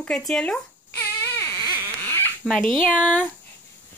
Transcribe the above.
Cățelul? Maria!